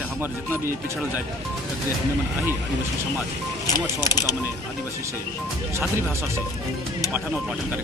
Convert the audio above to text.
हमारे जितना भी पिछड़ल जाए हमने मन आही आदिवासी समाज हमार छुआ पुता मने आदिवासी से सादरी भाषा से पाठन और पाठन करे।